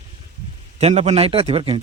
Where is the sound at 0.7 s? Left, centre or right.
Centre.